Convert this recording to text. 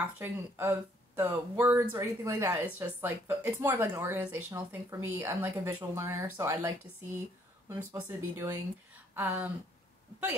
Drafting of the words or anything like that. It's just like, it's more of like an organizational thing for me. I'm like a visual learner, so I like to see what I'm supposed to be doing. But